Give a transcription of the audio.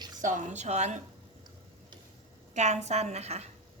2 ช้อน ก้านสั้นนะคะ